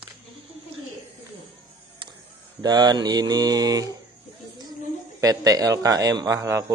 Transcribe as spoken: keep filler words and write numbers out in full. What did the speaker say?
Dan ini P T L K M Akhlakul.